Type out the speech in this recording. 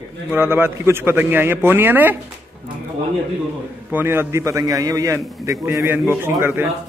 मुरादाबाद की कुछ पतंगे आई हैं, पोनी है ना, पोनी और अद्धी पतंगे आई हैं भैया। देखते हैं अभी अनबॉक्सिंग करते हैं।